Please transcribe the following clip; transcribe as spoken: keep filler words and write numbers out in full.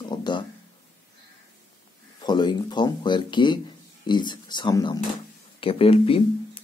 Of the following form, where k is some number, capital P.